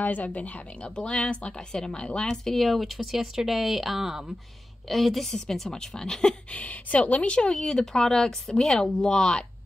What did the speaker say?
Guys, I've been having a blast. Like I said in my last video, which was yesterday, this has been so much fun. So let me show you the products. We had a lot.